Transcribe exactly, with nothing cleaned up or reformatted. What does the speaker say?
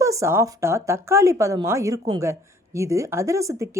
சாஃப்டாக தக்காளி பதமாக இருக்குங்க. இது அதிரசத்துக்கு.